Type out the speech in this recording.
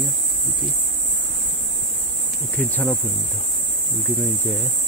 여기 괜찮아 보입니다. 여기는 이제.